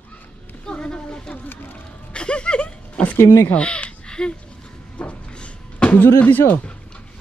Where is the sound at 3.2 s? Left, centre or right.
Left.